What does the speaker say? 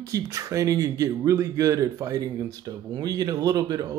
Keep training and get really good at fighting and stuff. When we get a little bit